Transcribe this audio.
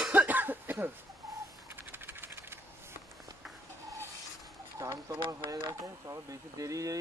চান তোমার হয়ে গেছে, চলো বেশি দেরি।